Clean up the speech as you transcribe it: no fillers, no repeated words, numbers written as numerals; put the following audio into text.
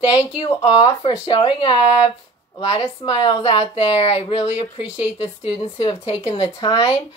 Thank you all for showing up. A lot of smiles out there. I really appreciate the students who have taken the time.